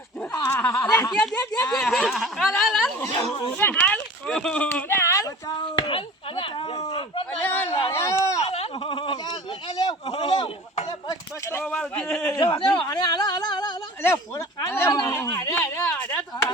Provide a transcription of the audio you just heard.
અરે, દે, દે, દે, દે, દે. હાલ, હાલ, હાલ. અરે, હાલ. અરે, હાલ. બચાવો, હાલ, અરે, બચાવો. અલ્યા, લડ્યા. અલ્યા, લડ્યા, લે, ઊભો રે, અલ્યા, બસ, બસ, બસ. ઓ વાલજી. અરે, અરે, હાલ, હાલ, હાલ, હાલ. અલ્યા, ઊભો રે. હાલ, હાલ, અરે, અરે, અરે.